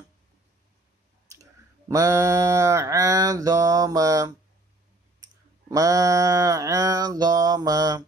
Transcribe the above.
Ma'azama. Ma'azama.